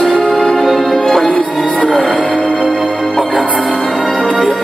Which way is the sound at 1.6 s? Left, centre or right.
Left.